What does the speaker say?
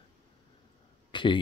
Okay,